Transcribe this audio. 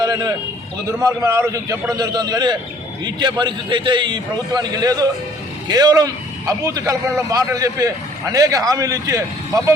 ఒక దుర్మార్గమైన ఆలోచన చెప్పడం జరుగుతుంది. కానీ ఇచ్చే పరిస్థితి అయితే ఈ ప్రభుత్వానికి లేదు. కేవలం అభూత కల్పనలో మాటలు చెప్పి అనేక హామీలు ఇచ్చి పబ్బం.